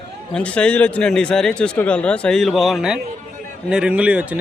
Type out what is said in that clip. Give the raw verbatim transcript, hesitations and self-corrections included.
మంచి సైజులు వచ్చినాయండి ఈసారి, చూసుకోగలరా? సైజులు బాగున్నాయి, అన్ని రింగులు వచ్చినాయి.